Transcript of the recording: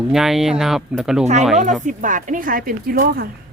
ใหญ่นะครับ แล้วก็ลูก ขายโลละ น้อยครับ 10 บาท อันนี้ขายเป็นกิโลค่ะ